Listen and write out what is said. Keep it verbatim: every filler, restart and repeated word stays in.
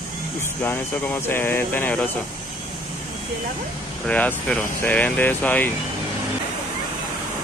Uy, vean esto cómo se ve tenebroso. Re áspero, se vende eso ahí.